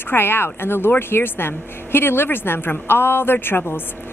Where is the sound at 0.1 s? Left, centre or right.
Left.